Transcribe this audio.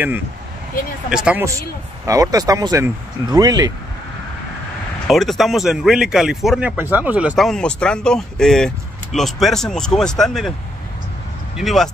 Ahorita estamos en Reedley. Ahorita estamos en Reedley, California, paisanos, y le estamos mostrando los pérsimos, cómo están, miren. Tiene bastante.